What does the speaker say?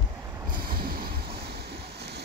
(no speech)